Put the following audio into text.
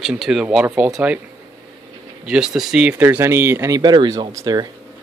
Into the waterfall type, just to see if there's any better results there.